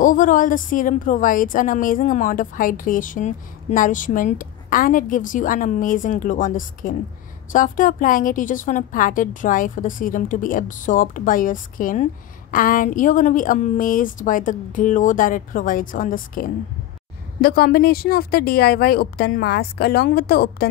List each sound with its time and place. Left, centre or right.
0.0 s a woman's voice: left